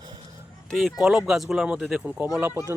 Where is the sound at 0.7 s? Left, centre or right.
Centre.